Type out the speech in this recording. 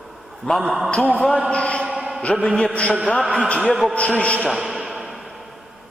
Mam czuwać, żeby nie przegapić Jego przyjścia.